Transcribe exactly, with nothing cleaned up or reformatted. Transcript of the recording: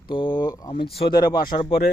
তো আমি সৌদি আরব আসার পরে।